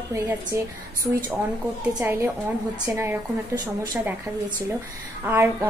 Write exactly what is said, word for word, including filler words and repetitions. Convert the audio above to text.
হয়ে যাচ্ছে, switch on করতে চাইলে অন হচ্ছে না, এরকম একটা সমস্যা দেখা দিয়েছিল। আর।